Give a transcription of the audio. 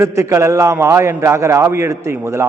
எழுத்துக்கள் எல்லாம் ஆ என்ற அகர ஆவி எழுத்தை முதலாக.